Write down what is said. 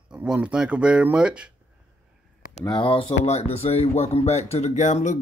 I want to thank her very much. And I also like to say welcome back to the Gambler.